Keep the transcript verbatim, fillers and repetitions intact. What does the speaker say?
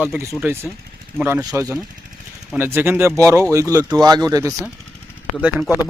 অল্প কিছু উঠাইছে মোটামুটি ছয়জনে, মানে যেখান দিয়ে বড় ওইগুলো একটু আগে উঠাইতেছে। তো দেখেন কত।